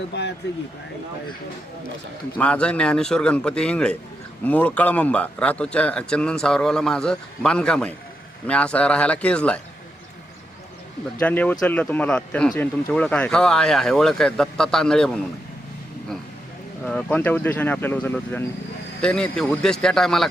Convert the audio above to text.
माझं ज्ञानेश्वर गणपती इंगळे, मूळ कळमंबा राहतो. चंदन सावरगावला माझं बांधकाम आहे. मी असं राहायला केजला आहे. बरं, ज्यांनी उचललं तुम्हाला त्यांची आणि तुमची ओळख आहे का? हो, आहे आहे, ओळख आहे. दत्ता तांदळे म्हणून आहे. कोणत्या उद्देशाने आपल्याला उचललं होतं त्यांनी? त्यांनी ते उद्देश त्या टायमाला.